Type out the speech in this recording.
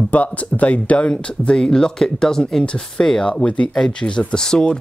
But they don't, the locket doesn't interfere with the edges of the sword.